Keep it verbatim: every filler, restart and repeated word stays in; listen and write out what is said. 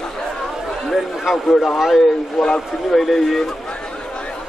Nin maxaanku idhahaaye walaaltinimay leeyihiin.